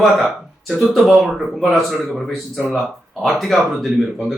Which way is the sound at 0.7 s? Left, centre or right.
Centre.